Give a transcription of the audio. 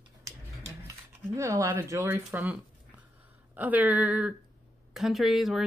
Isn't a lot of jewelry from other countries? Where